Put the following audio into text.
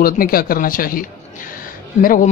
सूरत में क्या करना चाहिए। मेरे को।